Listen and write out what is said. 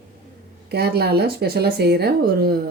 கேரளாவில் ஸ்பெஷலாக செய்கிற ஒரு